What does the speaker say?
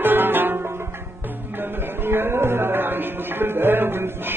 ما من حنيا عيش مش بالهاون.